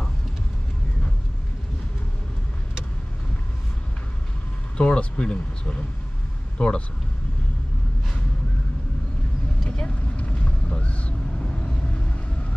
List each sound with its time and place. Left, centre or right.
4.7 s speech: left
9.7 s vehicle: left